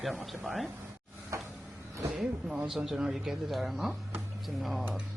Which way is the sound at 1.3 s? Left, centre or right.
Right.